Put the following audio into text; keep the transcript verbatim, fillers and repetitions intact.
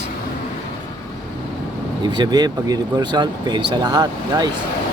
Ibig sabihin, pag universal, pwede sa lahat, guys.